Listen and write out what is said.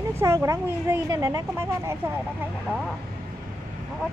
Nước sơn của nó nguyên ri nên là nó có mấy con em soi nó thấy là đó. Nó có.